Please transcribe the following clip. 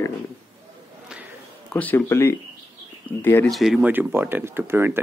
Because simply there is very much important to prevent the.